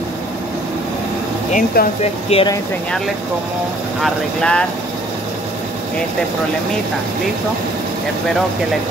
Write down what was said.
Entonces quiero enseñarles cómo arreglar este problemita. ¿Listo? Espero que les